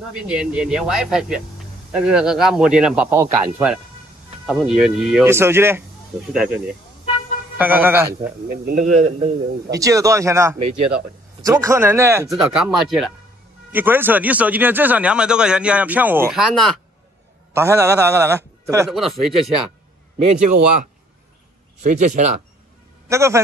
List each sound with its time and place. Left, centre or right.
0.3 s speech: centre
8.5 s a man's voice: right; by 19.5 s centre
21.8 s speech: centre
23.0 s a man's voice: centre